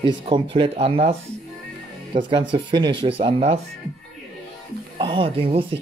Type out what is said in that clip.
Ist komplett anders. Das ganze Finish ist anders. Oh, den wusste ich.